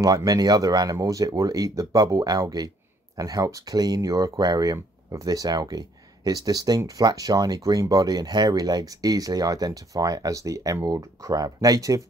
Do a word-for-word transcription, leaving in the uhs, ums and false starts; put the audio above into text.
Like many other animals, it will eat the bubble algae and helps clean your aquarium of this algae. Its distinct flat, shiny green body and hairy legs easily identify it as the emerald crab. Native